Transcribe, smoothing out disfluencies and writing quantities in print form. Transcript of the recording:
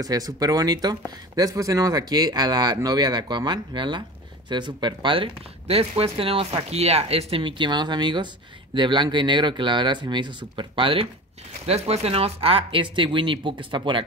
Se ve súper bonito. Después tenemos aquí a la novia de Aquaman, véanla, se ve súper padre. Después tenemos aquí a este Mickey Mouse, amigos, de blanco y negro, que la verdad se me hizo súper padre. Después tenemos a este Winnie Pooh que está por acá.